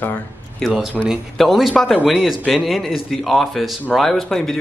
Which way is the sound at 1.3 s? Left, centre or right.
Centre.